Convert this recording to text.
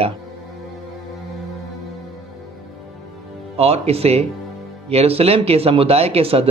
और इसे यरूशलेम के समुदाय के